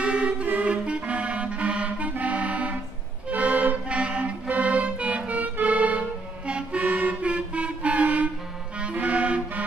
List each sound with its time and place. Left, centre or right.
0.0 s music: centre
6.8 s toot: right
8.7 s music: right